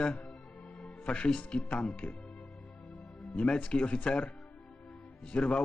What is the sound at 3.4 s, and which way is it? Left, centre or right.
Speech, left.